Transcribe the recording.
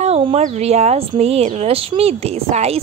उमर रियाज ने रश्मि देसाई।